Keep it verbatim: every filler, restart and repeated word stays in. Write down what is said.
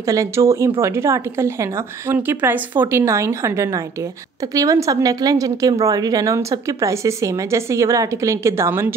है। जो embroidered article है ना, उनकी price forty nine hundred ninety है। तकरीबन सब नेकलाइन जिनके एम्ब्रॉयडर्ड है ना, उन सब की प्राइसेस सेम है। जैसे ये वाला आर्टिकल, इनके दामन।